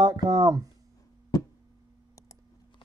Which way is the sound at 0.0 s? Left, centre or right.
Right.